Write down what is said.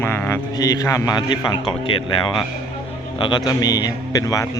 มาที่ข้ามมาที่ฝั่งเกาะเกร็ดแล้วอะ แล้วก็จะมีเป็นวัด